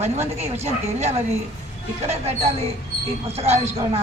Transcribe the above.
10 మందికి ఈ విషయం తెలియాలని ఇక్కడే పెట్టాలి ఈ పుస్తక ఆవిష్కరణ.